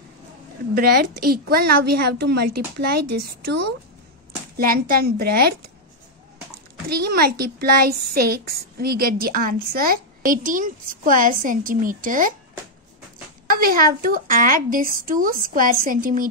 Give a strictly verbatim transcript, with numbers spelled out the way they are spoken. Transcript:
Breadth equal. Now we have to multiply this two, length and breadth. three multiply six, we get the answer eighteen square centimeter. Now we have to add this two square centimeter.